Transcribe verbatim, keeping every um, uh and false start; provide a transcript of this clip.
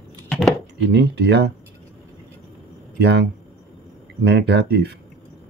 Ini dia yang negatif.